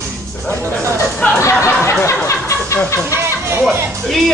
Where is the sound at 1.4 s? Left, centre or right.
Left.